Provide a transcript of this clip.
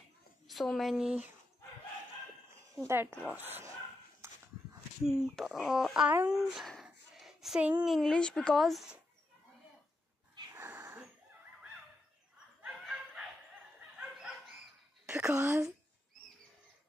So many that was. I'm saying English because.